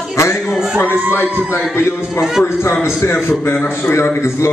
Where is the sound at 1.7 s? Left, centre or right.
Left.